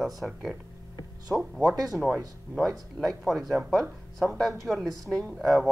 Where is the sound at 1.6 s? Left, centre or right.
Right.